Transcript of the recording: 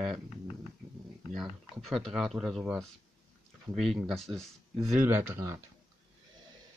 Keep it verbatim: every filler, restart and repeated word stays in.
Ja, Kupferdraht oder sowas. Von wegen, das ist Silberdraht.